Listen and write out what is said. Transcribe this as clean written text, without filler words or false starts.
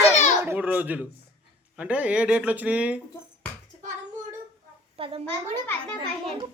3 రోజులు. అంటే ఏ డేట్లు వచ్చినాయి? 13, 13, 14, 15.